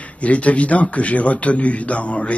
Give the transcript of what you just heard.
Il est évident que j'ai retenu dans les